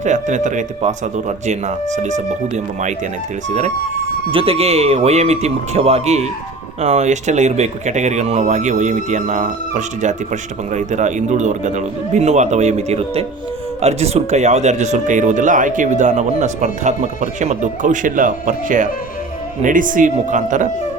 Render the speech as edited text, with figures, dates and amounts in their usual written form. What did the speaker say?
10ನೇ ತರಗತಿ ಪಾಸಾದವರು ಅರ್ಜಿಯನ್ನು ಸಲ್ಲಿಸಬಹುದು ಎಂಬ ಮಾಹಿತಿಯನ್ನು ತಿಳಿಸಿದ್ದಾರೆ. ಜೊತೆಗೆ ವಯೋಮಿತಿ ಮುಖ್ಯವಾಗಿ ಎಷ್ಟೆಲ್ಲ ಇರಬೇಕು, ಕ್ಯಾಟಗರಿಗೆ ಅನುಗುಣವಾಗಿ ವಯೋಮಿತಿಯನ್ನು ಪರಿಶಿಷ್ಟ ಜಾತಿ, ಪರಿಶಿಷ್ಟ ಪಂಗಡ, ಇದರ ಹಿಂದುಳಿದ ವರ್ಗದೊಳಗೆ ಭಿನ್ನವಾದ ವಯೋಮಿತಿ ಇರುತ್ತೆ. ಅರ್ಜಿ ಶುಲ್ಕ, ಯಾವುದೇ ಅರ್ಜಿ ಶುಲ್ಕ ಇರುವುದಿಲ್ಲ. ಆಯ್ಕೆ ವಿಧಾನವನ್ನು ಸ್ಪರ್ಧಾತ್ಮಕ ಪರೀಕ್ಷೆ ಮತ್ತು ಕೌಶಲ್ಯ ಪರೀಕ್ಷೆ ನಡೆಸಿ ಮುಖಾಂತರ.